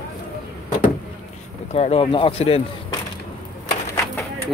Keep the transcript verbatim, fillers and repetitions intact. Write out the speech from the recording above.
The car don't have no accident.